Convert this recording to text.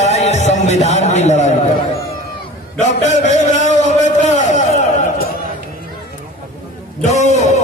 लड़ाई संविधान की लड़ाई है। डॉक्टर भीमराव अंबेडकर जो।